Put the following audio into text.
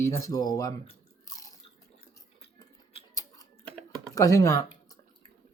Goam. Kasi nga,